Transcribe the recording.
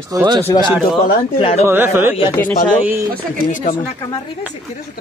Esto echas el asiento para adelante. Claro, Joder, Felipe. Ya tienes ahí. O sea que tienes una cama arriba y si quieres otra.